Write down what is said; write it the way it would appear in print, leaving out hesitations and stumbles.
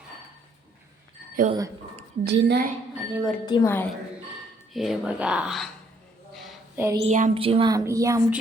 हे बघा, जिना आहे आणि वरती माळ आहे. हे बघा, तर ही आमची.